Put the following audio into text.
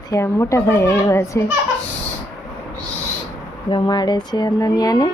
ત્યાં મોટા ભાઈ આવ્યા છે, રમાડે છે અનન્યાને.